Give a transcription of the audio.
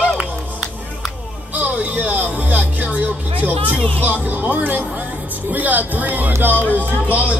Oh yeah, we got karaoke till 2 o'clock in the morning. We got $3. You call it.